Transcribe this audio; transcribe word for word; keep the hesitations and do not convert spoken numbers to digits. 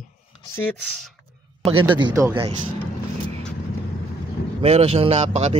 Seats. Maganda dito, guys. Meron siyang napakati.